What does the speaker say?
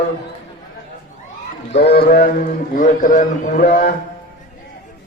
2 run, 1 run पूरा।